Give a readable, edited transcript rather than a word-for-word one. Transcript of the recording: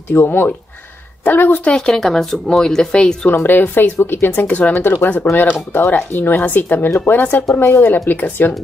Móvil. Tal vez ustedes quieren cambiar su móvil de Facebook, su nombre de Facebook, y piensan que solamente lo pueden hacer por medio de la computadora, y no es así. También lo pueden hacer por medio de la aplicación.